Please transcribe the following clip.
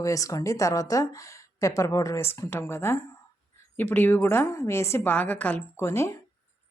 వేసుకోండి. తర్వాత pepper powder వేసుకుంటాం కదా. ఇప్పుడు ఇవి కూడా వేసి బాగా కలుపుకొని.